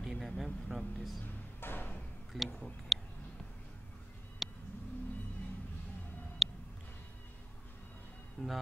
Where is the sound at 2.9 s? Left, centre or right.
Centre.